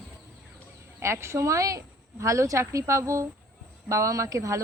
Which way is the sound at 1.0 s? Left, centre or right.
Right.